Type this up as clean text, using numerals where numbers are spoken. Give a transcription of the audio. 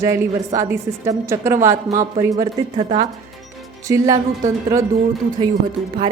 સર્જાયેલી વરસાદી સિસ્ટમ ચક્રવાતમાં પરિવર્તિત થતાં જિલ્લાનું તંત્ર દોડતું થયું હતું. ભારે.